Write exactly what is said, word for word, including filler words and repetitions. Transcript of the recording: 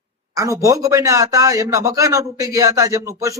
આનો ભોગ બન્યા હતા, એમના મકાનો તૂટી ગયા હતા, જેમનું પશુ.